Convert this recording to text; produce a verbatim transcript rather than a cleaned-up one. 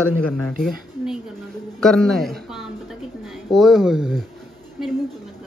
Challenge करना है, ठीक है? नहीं करना। करना है। काम पता कितना है। ओए होए होए। मेरे मुंह पे मत।